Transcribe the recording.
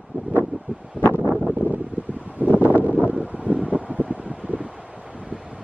(no speech)